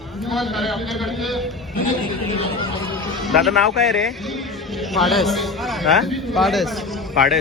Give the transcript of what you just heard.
दादा, नाव काय रे? पाडस. हा? पाडस. पाडस.